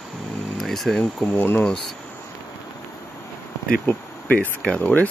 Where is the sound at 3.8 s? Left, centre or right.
Left.